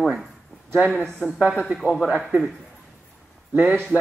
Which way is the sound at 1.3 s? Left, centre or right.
Right.